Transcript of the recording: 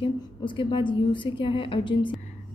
है। उसके बाद यू से क्या है, अर्जेंसी।